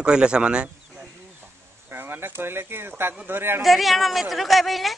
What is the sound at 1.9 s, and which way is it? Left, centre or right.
Speech, right.